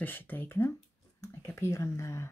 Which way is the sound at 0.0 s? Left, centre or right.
Left.